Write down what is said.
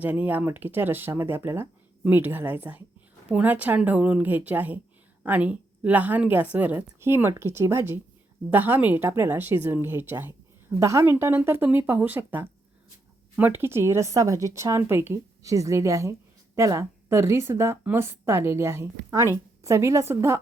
आणि या मटकीच्या रश्श्यामध्ये आपल्याला मीठ घालायचं आहे. पुन्हा छान ढवळून घ्यायचे आहे आणि लहान गॅसवरच ही मटकीची भाजी 10 मिनिट आपल्याला शिजवून घ्यायची आहे. 10 मिनिटानंतर तुम्ही पाहू शकता, मटकीची रस्सा भाजी छानपैकी शिजलेली आहे. त्याला तर्रीसुद्धा मस्त आलेली आहे आणि चवीलासुद्धा.